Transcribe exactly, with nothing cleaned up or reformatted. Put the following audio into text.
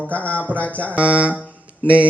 กาประชา เน